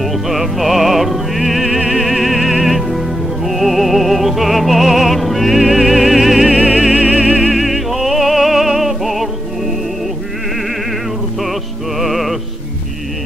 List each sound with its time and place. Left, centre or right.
0.0 s music: centre
6.7 s music: right
7.5 s music: centre
12.0 s music: centre